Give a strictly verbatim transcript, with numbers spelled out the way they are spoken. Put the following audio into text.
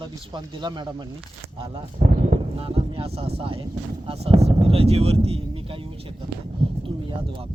Response दिला मॅडमांनी, आला की नाना मी असं असं आहे, असं असं मी रजेवरती आहे, मी काही येऊ शकत नाही, तुम्ही या.